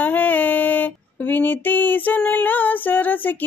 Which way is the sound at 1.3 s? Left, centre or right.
Left.